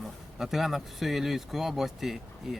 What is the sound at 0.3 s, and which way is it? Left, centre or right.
Speech, centre.